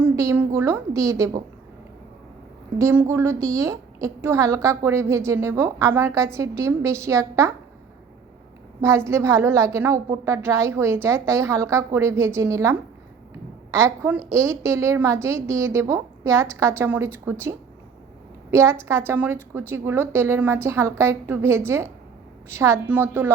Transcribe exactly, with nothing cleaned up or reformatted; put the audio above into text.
ডিমগুলো দিয়ে দেব। ডিমগুলো দিয়ে একটু হালকা করে ভেজে নেব। আমার কাছে ডিম বেশি একটা ভাজলে ভালো লাগে না, উপরটা ড্রাই হয়ে যায়, তাই হালকা করে ভেজে নিলাম। এখন এই তেলের মাঝেই দিয়ে দেব পেঁয়াজ কাঁচামরিচ কুচি। পেঁয়াজ কাঁচামরিচ কুচিগুলো তেলের মাঝে হালকা একটু ভেজে স্বাদ মতো।